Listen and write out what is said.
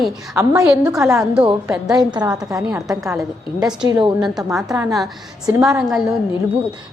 అమ్మ ఎందుకు అలా అందో పెద్ద అయిన తర్వాత కానీ అర్థం కాలేదు. ఇండస్ట్రీలో ఉన్నంత మాత్రాన సినిమా రంగంలో నిలువు.